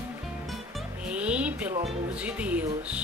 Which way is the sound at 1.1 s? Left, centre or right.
Centre.